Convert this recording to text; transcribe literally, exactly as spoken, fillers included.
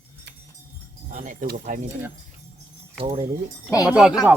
เอาไหนตู้กับไผมีโทรเลยดิ ห้องมาจอยกินข้าว.